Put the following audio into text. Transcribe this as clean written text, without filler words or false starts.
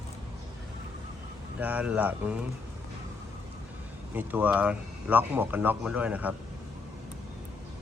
ด้านหลัง มีตัวล็อกหมวกกันน็อกมาด้วยนะครับ